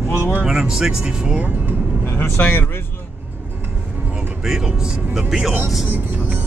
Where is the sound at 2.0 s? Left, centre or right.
Left.